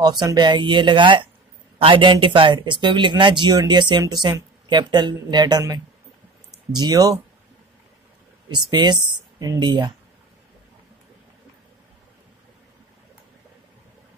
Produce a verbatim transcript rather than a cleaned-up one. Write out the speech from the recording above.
Option पे ये लगा है आइडेंटिफायर, इस पर भी लिखना है Jio India, same to same capital letter में, जियो स्पेस इंडिया।